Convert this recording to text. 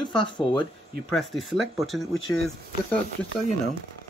To fast forward, you press the select button, which is, just so you know,